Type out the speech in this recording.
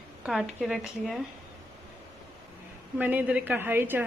काट के रख लिया है। मैंने इधर एक कढ़ाई चढ़ा।